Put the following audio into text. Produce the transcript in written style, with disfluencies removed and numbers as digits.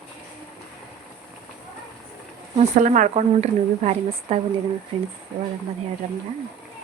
ಒಂದ್ಸಲ ಮಾಡ್ಕೊಂಡು ಉಂಡ್ರಿ ನೀವು ಭೀ, ಭಾರಿ ಮಸ್ತಾಗಿ ಬಂದಿದೆ ನೋಡಿ ಫ್ರೆಂಡ್ಸ್. ಯಾವಾಗ ಬಂದು ಹೇಳ್ರಿ ನಮ್ಗೆ.